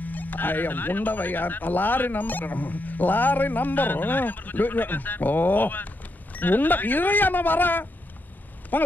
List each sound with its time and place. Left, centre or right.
0.0 s speech: left